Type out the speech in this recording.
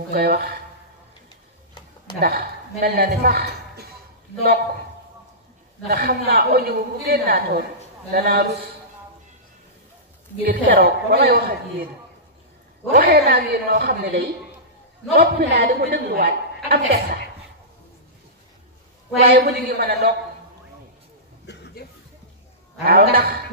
Koy wax ndax mel na ni sax ndokk, ndax xam naa audio bu génnaatoon danaa rus ngir keroog ba may wax ak yéen, waxee naa ak yéen noo xam ne day noppi naa di ko dégluwaat am kersa, waaye mu ngi mën a ndokk. Waaw, ndax.